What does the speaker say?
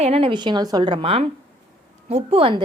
என்னென்ன விஷயங்கள் சொல்கிறோமா? உப்பு வந்து.